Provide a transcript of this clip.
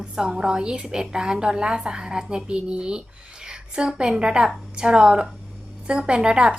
221 ล้านดอลลาร์สหรัฐในปีนี้ ซึ่งเป็นระดับ